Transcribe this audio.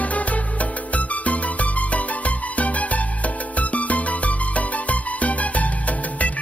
(no speech)